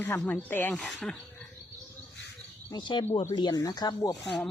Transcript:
ค่ะเหมือนแตง ไม่ใช่บวบเหลี่ยมนะคะ บวบหอม